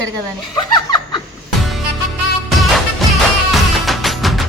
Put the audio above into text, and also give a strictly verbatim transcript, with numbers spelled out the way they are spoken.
కదా అని.